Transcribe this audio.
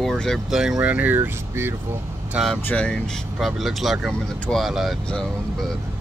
Everything around here is just beautiful. Time change. Probably looks like I'm in the twilight zone, but.